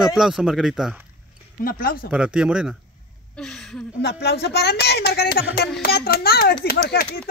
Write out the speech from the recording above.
Un aplauso, Margarita. Un aplauso. Para ti, Morena. Un aplauso para mí, Margarita, porque me ha tronado decir Margarita.